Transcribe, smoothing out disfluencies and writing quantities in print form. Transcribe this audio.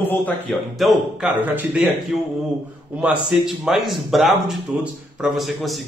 Vou voltar aqui, ó. Então, cara, eu já te dei aqui o macete mais brabo de todos para você conseguir.